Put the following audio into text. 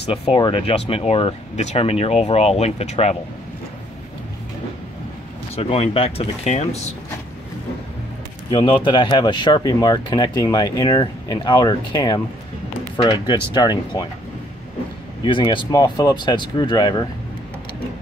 The forward adjustment or determine your overall length of travel. So going back to the cams, you'll note that I have a Sharpie mark connecting my inner and outer cam for a good starting point. Using a small Phillips head screwdriver,